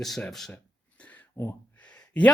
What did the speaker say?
Дешевше. О. Я